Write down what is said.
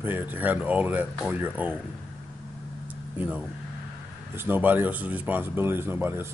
Prepared to handle all of that on your own. You know, it's nobody else's responsibility. It's nobody else's.